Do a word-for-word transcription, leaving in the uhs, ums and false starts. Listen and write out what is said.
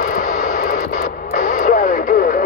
Sounding good.